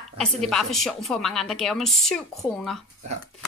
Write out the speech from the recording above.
Altså, det er bare for sjov for mange andre gaver, men 7 kroner. Ja.